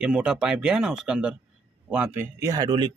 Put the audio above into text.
ये मोटा पाइप गया है ना उसके अंदर, वहाँ पे ये हाइड्रोलिक।